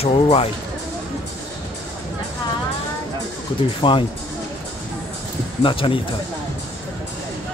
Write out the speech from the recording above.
Alright. Could be fine. Nachanita.